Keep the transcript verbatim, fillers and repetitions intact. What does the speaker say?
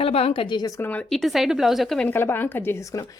భాగం కట్ చేసేసుకున్నాం కదా. ఇటు సైడ్ బ్లౌజ్ యొక్క వెనకాల భాగం కట్ చేసేసుకున్నాం.